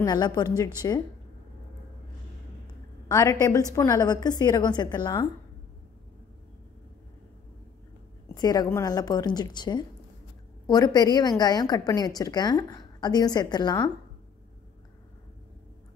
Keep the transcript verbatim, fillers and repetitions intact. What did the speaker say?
நல்லா பொரிஞ்சிடுச்சு. அரை table spoon அளவுக்கு சீரகம் சேர்த்துடலாம். சீரகமும் நல்லா பொரிஞ்சிடுச்சு. ஒரு பெரிய வெங்காயம் கட் பண்ணி வச்சுருக்கேன், அதையும் சேர்த்துடலாம்.